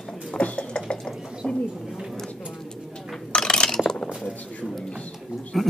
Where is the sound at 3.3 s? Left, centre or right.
Left.